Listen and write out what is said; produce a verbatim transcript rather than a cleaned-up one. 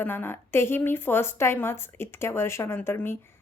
ना, तेही मी फर्स्ट टाईमच इतक्या वर्षानंतर मी.